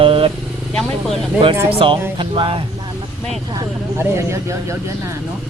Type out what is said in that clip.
ด ยังไม่เปิดหรอก เปิด 12 ธันวา แม่เขาเปิดแล้ว เดี๋ยวเดี๋ยวเดี๋ยวเดี๋ยวเดือนหน้าเนาะ